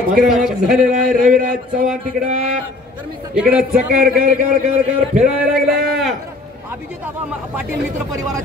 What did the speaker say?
आक्रमक झालेला आहे रविराज चव्हाण. तिकडं इकडं चकर कर कर कर कर फिरायला लागला. अभिजित आबा पाटील मित्र परिवाराचे.